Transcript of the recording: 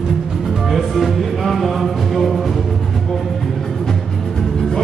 Ẹ̀sùn ní àlàáfíà ọ̀pọ̀.